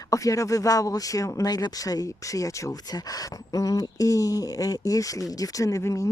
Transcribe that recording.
Ofiarowywało się najlepszej przyjaciółce. I jeśli dziewczyny wymieniły